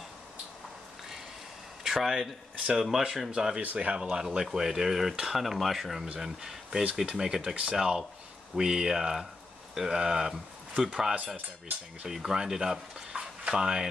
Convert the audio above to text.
So mushrooms obviously have a lot of liquid. There are a ton of mushrooms, and basically to make a duxelle, we food processed everything. So you grind it up fine.